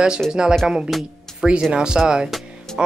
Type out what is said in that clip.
So it's not like I'm gonna be freezing outside.